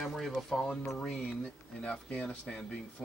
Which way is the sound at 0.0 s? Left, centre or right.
Centre.